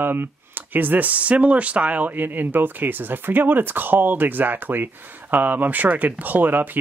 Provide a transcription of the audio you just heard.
is this similar style in both cases. I forget what it's called exactly. I'm sure I could pull it up here.